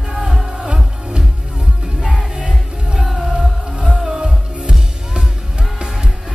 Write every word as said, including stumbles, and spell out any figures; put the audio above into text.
Let it go.